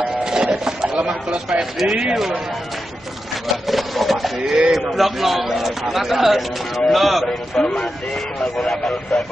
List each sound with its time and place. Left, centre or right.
0.2 s a sound: centre
0.9 s speech: centre
1.8 s a man's voice: centre
3.6 s a man's voice: centre